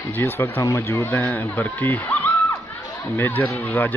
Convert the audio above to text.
जी इस वक्त हम मौजूद हैं बरकी मेजर राजा।